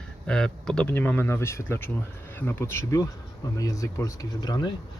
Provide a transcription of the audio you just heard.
Podobnie mamy na wyświetlaczu na podszybiu. Mamy język polski wybrany.